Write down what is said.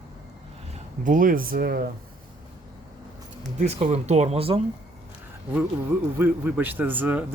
Були з дисковим тормозом. Вибачте, з